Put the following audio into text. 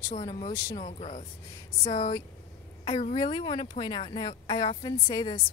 And emotional growth. So I really want to point out, and I often say this.